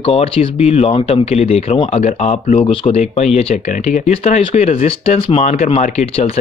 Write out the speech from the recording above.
एक और चीज भी लॉन्ग टर्म के लिए देख रहा हूँ, अगर आप लोग उसको देख पाए, ये चेक करें, ठीक है। इस तरह इसको रेजिस्टेंस मानकर मार्केट चल।